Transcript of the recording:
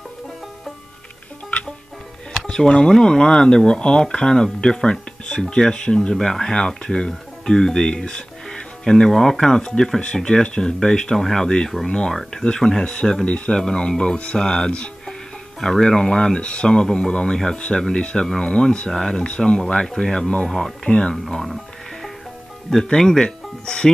So when I went online, there were all kind of different suggestions about how to do these. And there were all kinds of different suggestions based on how these were marked. This one has 77 on both sides. I read online that some of them will only have 77 on one side and some will actually have Mohawk 10 on them. The thing that